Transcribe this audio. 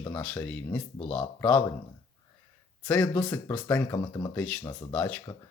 Наша рівність була правильною. Це є досить простенька математична задачка.